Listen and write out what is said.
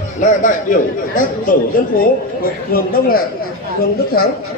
Là đại biểu các tổ dân phố thuộc phường Đông Ngạc, phường Đức Thắng.